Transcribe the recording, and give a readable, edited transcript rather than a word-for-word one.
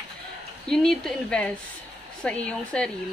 You need to invest sa iyong sarili.